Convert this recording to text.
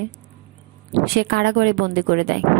সে কারাগারে বন্দি করে দেয়।